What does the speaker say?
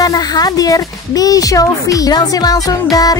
Hadir di Shopee langsung dari.